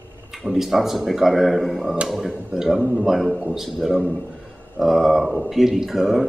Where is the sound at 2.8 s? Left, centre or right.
Centre.